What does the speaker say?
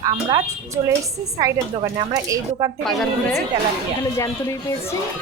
আমরা চলে এসেছি সাইডের দোকানে। আমরা এই দোকান থেকে বাজার ঘুরে তেলাপিয়া। এখানে জ্যান্ত রুই পেয়েছি।